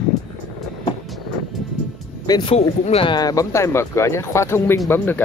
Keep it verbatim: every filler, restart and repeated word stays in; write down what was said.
Bên phụ cũng là bấm tay mở cửa nhé, khóa thông minh bấm được cả.